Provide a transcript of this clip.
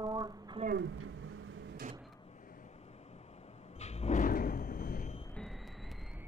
Door closing.